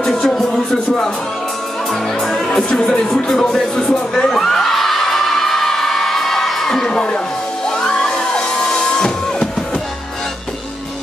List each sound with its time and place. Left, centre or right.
0.0 s music: centre
6.9 s speech: centre
7.6 s music: centre